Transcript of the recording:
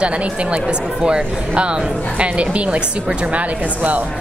Done anything like this before, and it being like super dramatic as well.